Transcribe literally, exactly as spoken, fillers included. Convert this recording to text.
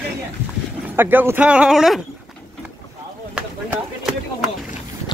अग्गें कुत्थै आना हून?